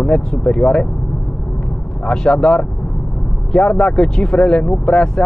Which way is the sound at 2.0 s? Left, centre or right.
Centre.